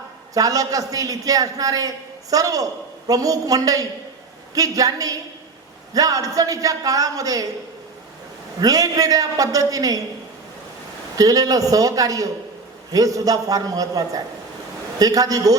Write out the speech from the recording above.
चालक असतील, इथले असणारे सर्व प्रमुख मंडळी की ज्यांनी या अडचणीच्या काळामध्ये वेगवेगळ्या पद्धतीने केलेलं सहकार्य हे सुद्धा फार महत्त्वाचं आहे. एखादी गोष्ट.